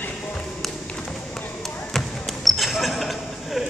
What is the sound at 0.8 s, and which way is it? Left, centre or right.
Tap, left.